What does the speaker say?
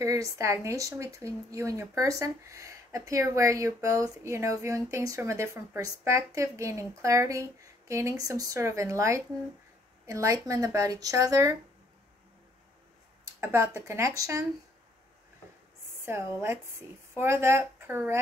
Period of stagnation between you and your person. A period where you're both, you know, viewing things from a different perspective, gaining clarity, gaining some sort of enlightenment about each other, about the connection. So let's see. For the